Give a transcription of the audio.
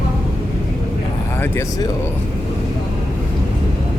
아, 됐어요.